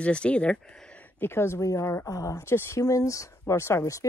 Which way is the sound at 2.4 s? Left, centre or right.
Left.